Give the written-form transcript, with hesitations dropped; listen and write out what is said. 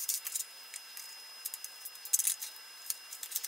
(no speech)